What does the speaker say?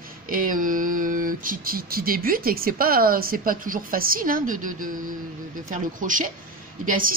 et qui débutent et que c'est pas toujours facile, hein, de faire le crochet. Et bien si.